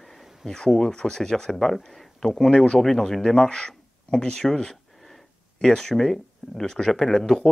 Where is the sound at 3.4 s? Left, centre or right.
Left.